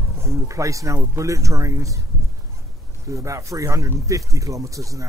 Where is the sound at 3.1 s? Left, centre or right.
Right.